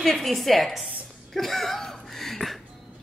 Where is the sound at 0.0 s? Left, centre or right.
Centre.